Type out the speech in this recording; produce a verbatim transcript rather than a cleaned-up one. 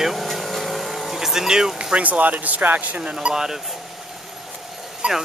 Because the new brings a lot of distraction and a lot of, you know,